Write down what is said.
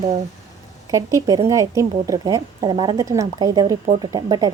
கட்டி பெருங்காயத்தையும் போட்டிருக்கேன். அதை மறந்துட்டு நான் கை தவறி போட்டுட்டேன். பட் அது.